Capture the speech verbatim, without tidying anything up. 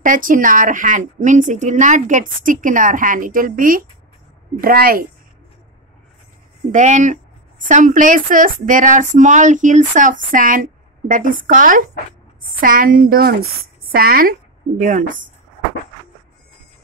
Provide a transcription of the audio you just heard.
Touch in our hand, means it will not get stick in our hand, it will be dry. Then some places there are small hills of sand, that is called sand dunes. Sand dunes.